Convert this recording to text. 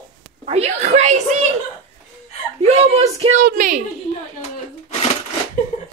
Are you crazy? You almost killed me. I did not know that was.